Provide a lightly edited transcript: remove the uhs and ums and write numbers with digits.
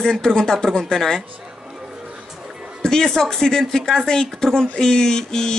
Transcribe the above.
Fazendo pergunta a pergunta, não é? Pedia só que se identificassem e que